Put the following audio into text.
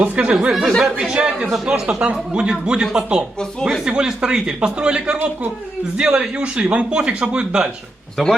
Вот скажи, вы отвечаете за то, что там будет потом. Вы всего лишь строитель. Построили коробку, сделали и ушли. Вам пофиг, что будет дальше. Давай.